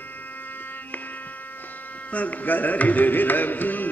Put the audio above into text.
(no speech)